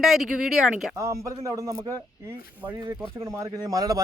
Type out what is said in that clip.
ഉണ്ടായിരിക്കും, വീഡിയോ കാണിക്കാം. ആ അമ്പലത്തിന്റെ അവിടെ നിന്ന് നമുക്ക് ഈ വഴി കുറച്ചും കൂടെ മാറി കഴിഞ്ഞാൽ മലയുടെ.